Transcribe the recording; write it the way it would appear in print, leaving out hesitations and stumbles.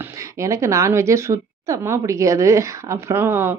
எனக்கு நான்வெஜ்ஜே சுத்தமாக பிடிக்காது. அப்புறம்.